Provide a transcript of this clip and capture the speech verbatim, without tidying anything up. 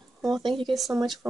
Well, thank you guys so much for